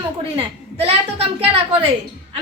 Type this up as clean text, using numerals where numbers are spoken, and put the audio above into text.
করি না, তাহলে এত কাম কেরা করে?